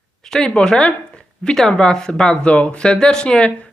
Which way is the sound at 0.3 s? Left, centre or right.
Centre.